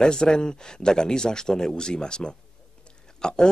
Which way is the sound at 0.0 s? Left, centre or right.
Centre.